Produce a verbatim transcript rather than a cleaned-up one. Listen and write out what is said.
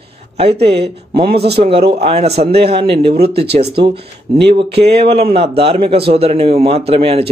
అయితే మొహమ్మద్ అస్లం గారు ఆయన సందేహాన్ని నివృత్తి చేస్తూ, నీవు కేవలం నా ధార్మిక సోదరునివి మాత్రమే అని.